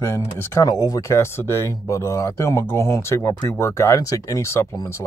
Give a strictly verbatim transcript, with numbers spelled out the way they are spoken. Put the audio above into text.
It's kinda overcast today, but, uh, I think I'm gonna go home, take my pre-workout. I didn't take any supplements.